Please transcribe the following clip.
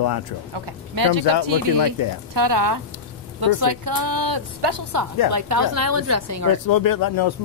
Cilantro. Okay. Magic Comes out looking like that. Ta-da. Looks like special sauce, like Thousand Island dressing. Or it's a little bit like, no, it's